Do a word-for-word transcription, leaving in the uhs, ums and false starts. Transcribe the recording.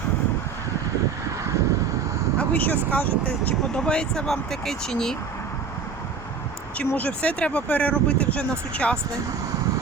А ви що скажете? Чи подобається вам таке, чи ні? Чи може все треба переробити вже на сучасне?